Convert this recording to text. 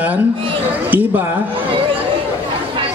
Iba.